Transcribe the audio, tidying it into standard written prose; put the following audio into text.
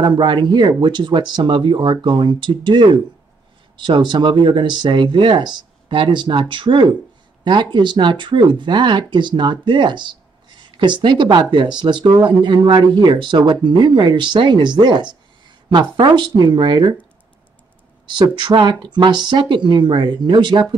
I'm writing here, which is what some of you are going to do. So some of you are going to say this. That is not true. That is not true. That is not this. Because think about this. Let's go and write it here. So what the numerator is saying is this. My first numerator, subtract my second numerator. Notice you got to put